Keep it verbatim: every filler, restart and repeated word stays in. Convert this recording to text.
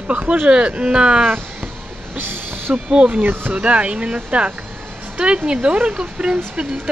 Похоже на суповницу, да, именно так. Стоит недорого, в принципе, для